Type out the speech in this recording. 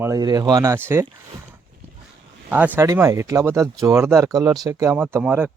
મળી રહેવાના છે. આ સાડીમાં એટલા બધા જોરદાર કલર છે કે આમાં તમારે.